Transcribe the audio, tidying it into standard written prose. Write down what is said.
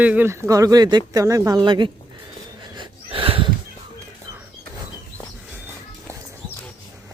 ঘরগুলি দেখতে অনেক ভালো লাগে।